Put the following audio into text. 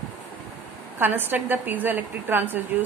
Construct the piezoelectric transducer.